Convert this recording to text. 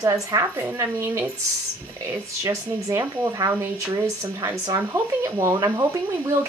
Does happen. I mean, it's just an example of how nature is sometimes. So I'm hoping it won't. I'm hoping we will.